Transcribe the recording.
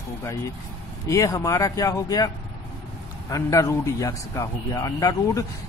होगा। ये हमारा क्या हो गया, under root x का हो गया, अंडर रूट।